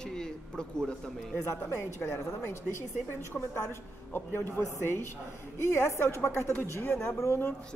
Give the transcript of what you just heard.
Procura também. Exatamente, galera, exatamente. Deixem sempre aí nos comentários a opinião de vocês. E essa é a última carta do dia, né, Bruno?